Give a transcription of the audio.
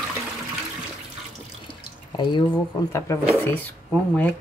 Aí eu vou contar pra vocês como é.